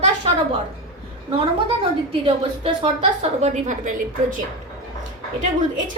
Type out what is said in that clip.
সরোবর, নর্মদা নদীর তীরে অবস্থিত সর্দার সরোবর river valley project, এটা গুরুত্ব। এছাড়া।